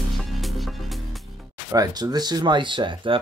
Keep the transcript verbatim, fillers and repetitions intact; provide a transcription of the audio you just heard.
Right, so this is my setup.